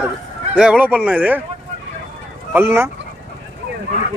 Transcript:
இது எவ்வளோ பல்லுண்ணா? இது பல்லுண்ணா?